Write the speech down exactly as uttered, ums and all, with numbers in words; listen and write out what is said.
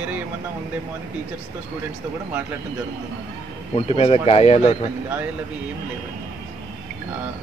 వేరే ఏమన్నా ఉందేమో అని టీచర్స్తో స్టూడెంట్స్తో కూడా మాట్లాడటం జరుగుతుంది. ఒంటి మీద గాయాలు గాయాలు అవి ఏం లేవండి.